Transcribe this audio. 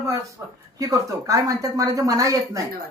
हे करतो, काय म्हणतात मला ते मना येत नाही. धन्यवाद.